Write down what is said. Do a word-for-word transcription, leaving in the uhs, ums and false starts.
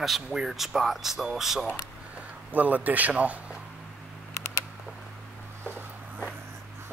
Some weird spots though, so a little additional.